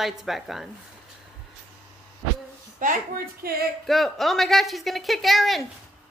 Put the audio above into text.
Lights back on. Backwards kick. Go. Oh my gosh, she's going to kick Aaron.